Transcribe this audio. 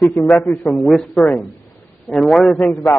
Seeking refuge from whispering. And one of the things about